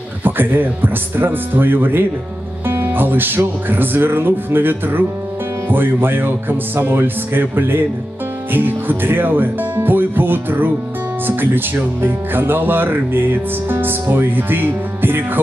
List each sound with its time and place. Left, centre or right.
0.2 s speech: right